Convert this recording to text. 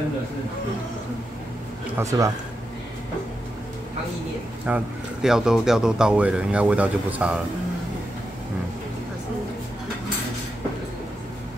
好吃吧？那料都到位了，应该味道就不差了。嗯。